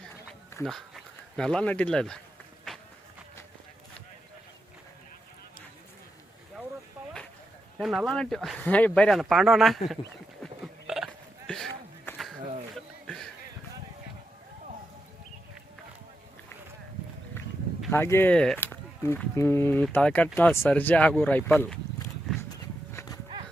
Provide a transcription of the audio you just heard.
ನಲ್ಲ ನಟ್ಟಿದ್ಲ ಇದು. ಏ ನಲ್ಲ ನಟ್ಟಿ. ಏ ಬರ್ರಿ ಅಣ್ಣ ಪಾಂಡವಣ್ಣ. ಹಾಗೆ ತಳಕಟ್ನ ಸರ್ಜಾ ಹಾಗೂ ರೈಫಲ್.